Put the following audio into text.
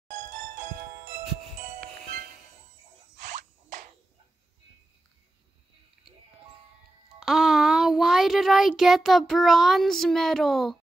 Aw, why did I get the bronze medal?